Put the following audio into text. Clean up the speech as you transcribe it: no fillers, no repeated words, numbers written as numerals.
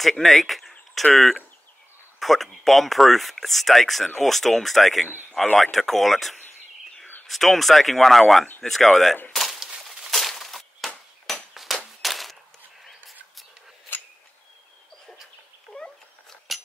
Technique to put bombproof stakes in, or storm staking, I like to call it. Storm staking 101, let's go with that.